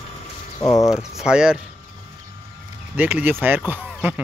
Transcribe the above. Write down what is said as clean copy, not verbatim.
और फायर देख लीजिए, फायर को।